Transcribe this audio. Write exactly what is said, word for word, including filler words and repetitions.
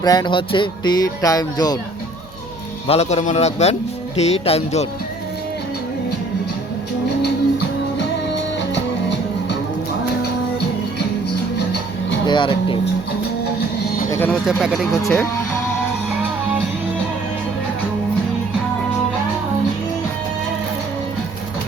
Brand হচ্ছে tea time zone, ভালো করে মনে রাখবেন, টি টাইম জোন। এ আরেকটি এখানে হচ্ছে প্যাকেটিং হচ্ছে।